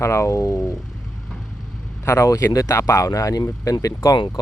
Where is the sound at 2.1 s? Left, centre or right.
Left.